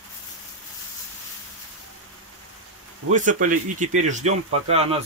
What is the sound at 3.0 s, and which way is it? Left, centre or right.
Speech, right.